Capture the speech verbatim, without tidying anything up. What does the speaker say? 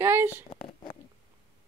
Guys.